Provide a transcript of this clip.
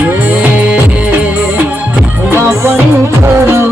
વાપણી.